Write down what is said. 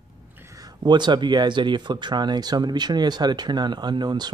What's up, you guys? Eddie at Fliptroniks. So I'm going to be showing you guys how to turn on unknown